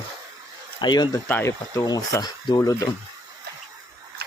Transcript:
Ayun, doon tayo patungo sa dulo doon.